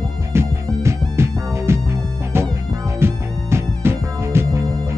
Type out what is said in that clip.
(no speech)